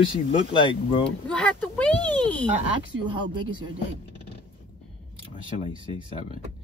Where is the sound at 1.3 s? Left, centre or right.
Centre.